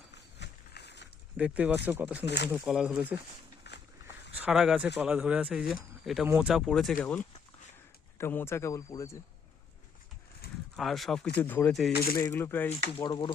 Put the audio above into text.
দেখতেই পাচ্ছ কত সুন্দর সুন্দর কলা ধরেছে, সারা গাছে কলা ধরে আছে। এই যে এটা মোচা পড়েছে কেবল, এটা মোচা কেবল পড়েছে, আর সব কিছু ধরেছে। এগুলো প্রায় একটু বড় বড়।